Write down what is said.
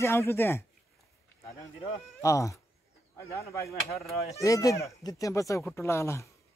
आउँछु त्यहाँ। अँ। ए, त्यहाँ बच्चाको खुट्टो लाग्ला।